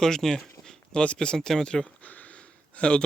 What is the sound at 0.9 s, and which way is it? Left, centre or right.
Speech, left.